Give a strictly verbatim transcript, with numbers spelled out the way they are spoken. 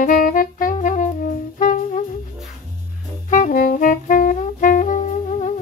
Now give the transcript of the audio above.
(no speech)